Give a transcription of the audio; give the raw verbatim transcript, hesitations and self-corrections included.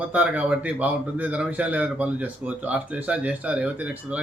పోతారు కాబట్టి బాగుంటుంది. ధన విషయాలు ఏమైనా పనులు చేసుకోవచ్చు. ఆశ్లేష, జ్యేష్ఠ, రేవతి నక్షత్రాలు.